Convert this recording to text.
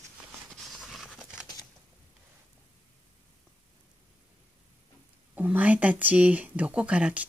お前たちどこから来